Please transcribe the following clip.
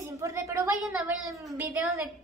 Importe, pero vayan a ver el video de